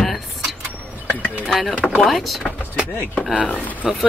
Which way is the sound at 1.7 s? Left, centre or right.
Left.